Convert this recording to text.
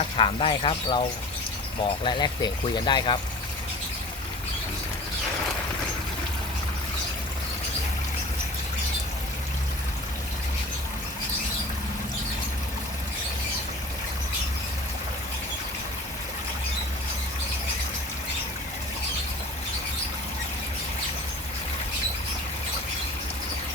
ถามได้ครับ เรา บอกและแลกเปลี่ยนคุยกันได้ครับ